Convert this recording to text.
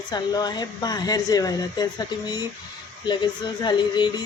चाललो आहे बाहेर जेवायला, त्यासाठी मी लगेच झाली रेडी.